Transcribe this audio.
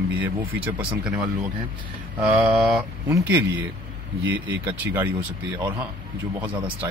भी है, वो फीचर पसंद करने वाले लोग हैं, उनके लिए ये एक अच्छी गाड़ी हो सकती है। और हाँ, जो बहुत ज़्यादा स्टाइल।